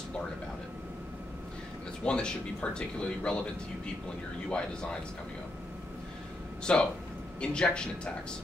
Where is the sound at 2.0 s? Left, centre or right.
Centre.